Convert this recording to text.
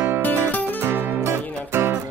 音量。